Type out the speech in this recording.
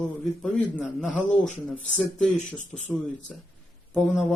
Відповідно, наголошено все те, що стосується повноважень.